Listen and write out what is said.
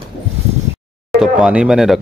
तो पानी मैंने रख।